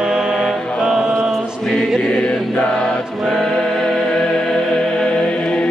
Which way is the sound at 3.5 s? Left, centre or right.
Centre.